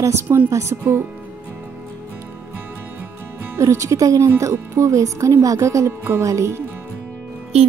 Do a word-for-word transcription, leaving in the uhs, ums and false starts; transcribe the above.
అర స్పూన్ పసుపు, రుచికి తగినంత ఉప్పు వేసుకొని బాగా కలుపుకోవాలి. ఈ